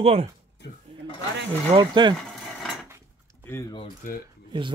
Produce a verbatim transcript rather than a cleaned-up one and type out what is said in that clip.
Gore. Idemo gore. Izvolite. Izvolite.